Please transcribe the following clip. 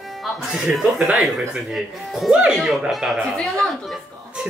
あ、撮ってないよ別に。怖いよだから。地図マウントですか？